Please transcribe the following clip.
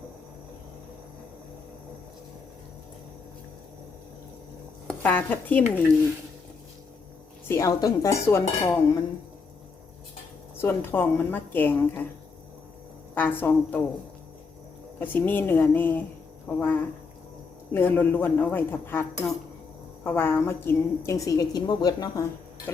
ปลาทับทิมนี่ สิเอาตั้งแต่ส่วนท้องมัน ส่วนท้องมันมาแกงค่ะ ปลาสองโต ก็สิมีเนื้อแน่ เพราะว่า เนื้อล้วนๆเอาไว้ถ้าผัดเนาะ เพราะว่าเอามากินจั่งซี้ก็กินบ่เบิดเนาะค่ะ